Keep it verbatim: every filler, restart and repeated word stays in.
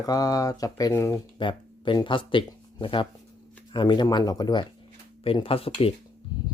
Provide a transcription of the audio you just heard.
ก็จะเป็นแบบเป็นพลาสติกนะครับ มีน้ำมันออกมาด้วย เป็นพลาสติก